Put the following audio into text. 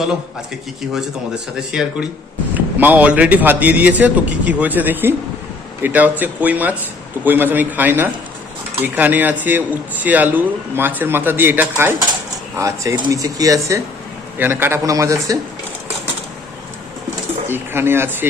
চলো আজকে কি কি হয়েছে তোমাদের সাথে শেয়ার করি। মা অলরেডি ভাত দিয়ে দিয়েছে, তো কি কি হয়েছে দেখি। এটা হচ্ছে কই মাছ, তো কই মাছ আমি খাই না। এখানে আছে উচ্ছে আলু মাছের মাথা দিয়ে এটা খাই। আচ্ছা, এর নিচে কি আছে? এখানে কাটাপোনা মাছ আছে। এখানে আছে।